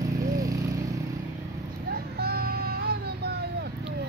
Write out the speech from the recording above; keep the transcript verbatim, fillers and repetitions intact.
أنا ما.